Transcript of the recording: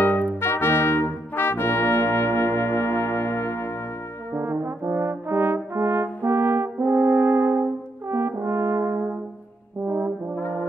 (no speech)